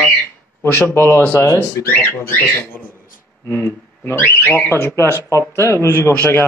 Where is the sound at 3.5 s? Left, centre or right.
Left.